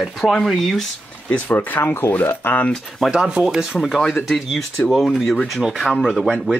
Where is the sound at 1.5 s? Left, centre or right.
Left.